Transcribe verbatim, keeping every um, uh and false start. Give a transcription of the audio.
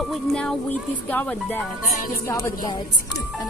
We now we discovered that discovered that. And